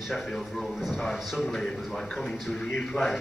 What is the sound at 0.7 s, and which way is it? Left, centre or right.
Speech, centre.